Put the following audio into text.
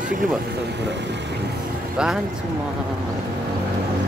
सिक्नुभयो सबै कुराहरू चाहन्छु म।